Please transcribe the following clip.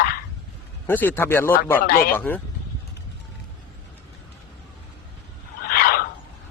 ฮึสิทะเบียนรถบ่ เอาจั่งใด รถบ่ฮึ